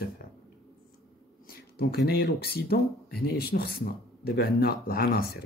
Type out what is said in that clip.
التفاعل. Donc هنايا l'oxydant، هنايا شنو خصنا دابا؟ عندنا العناصر.